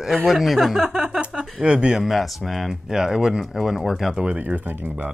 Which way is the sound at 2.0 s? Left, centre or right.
Centre.